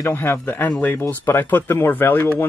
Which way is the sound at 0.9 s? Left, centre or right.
Left.